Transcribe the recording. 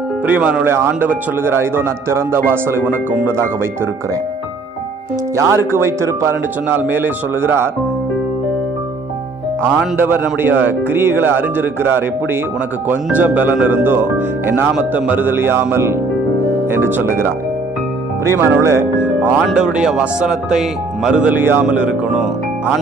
பிரியமானவர்களே, ஆண்டவர் சொல்லுகிறார், இதோ நான் திறந்த வாசலை உனக்கு முன்பதாக வைத்திருக்கிறேன். யாருக்கு வைத்திருப்பார் என்று சொன்னால் மேலே சொல்லுகிறார், ஆண்டவர் நம்முடைய கிரியைகளை அறிஞ்சிருக்கிறார். எப்படி? உனக்கு கொஞ்சம் பலன் இருந்தோ என் நாமத்தை மறுதலியாமல் என்று சொல்லுகிறார். பிரியமானவர்களே, ஆண்டவருடைய வசனத்தை மறுதலியாமல் இருக்கணும்.